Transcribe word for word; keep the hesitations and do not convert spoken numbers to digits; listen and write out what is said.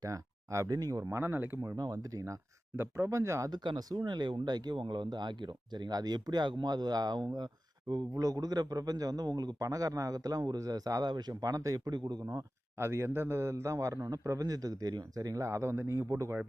அப்படின்னு நீங்கள் ஒரு மனநிலைக்கு மூலமாக வந்துட்டீங்கன்னா இந்த பிரபஞ்சம் அதுக்கான சூழ்நிலையை உண்டாக்கி உங்களை வந்து ஆக்கிடும், சரிங்களா? அது எப்படி ஆகுமோ அது அவங்க இவ்வளோ கொடுக்குற பிரபஞ்சம் வந்து உங்களுக்கு பணக்காரன் ஆகிறதுலாம் ஒரு சாதா விஷயம். பணத்தை எப்படி கொடுக்கணும், அது எந்தெந்த இதில் தான் வரணும்னு பிரபஞ்சத்துக்கு தெரியும், சரிங்களா? அதை வந்து நீங்கள் போட்டு குழப்ப.